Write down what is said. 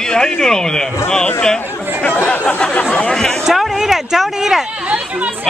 How you doing over there? Oh, okay. All right. Don't eat it. Don't eat it.